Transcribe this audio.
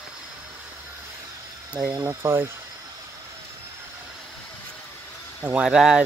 Đây em nó phơi. Ngoài ra.